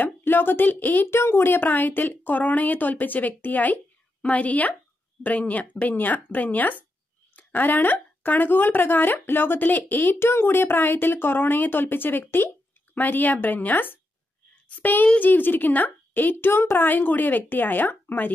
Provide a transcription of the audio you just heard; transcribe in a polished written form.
ലോകത്തിൽ ഏറ്റവും കൂടിയ പ്രായത്തിൽ കൊറോണയെ തോൽപ്പിച്ച വ്യക്തിയായി മരിയ ബ്രന്യാസ്. ആരാണ്? കണക്കുകൾ പ്രകാരം ലോകത്തിലെ ഏറ്റവും കൂടിയ പ്രായത്തിൽ കൊറോണയെ തോൽപ്പിച്ച വ്യക്തി മരിയ ബ്രന്യാസ്. സ്പെയിനിൽ ജീവിച്ചിരിക്കുന്ന ഏറ്റവും പ്രായം കൂടിയ വ്യക്തിയായ മരിയ.